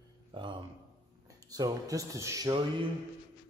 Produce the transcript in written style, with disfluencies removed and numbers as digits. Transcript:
So just to show you.